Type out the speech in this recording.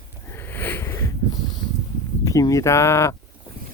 비밀아.